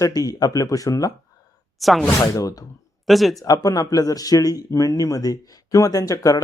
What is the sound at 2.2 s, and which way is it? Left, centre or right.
Speech, left.